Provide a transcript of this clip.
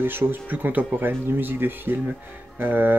Des choses plus contemporaines, des musiques de films.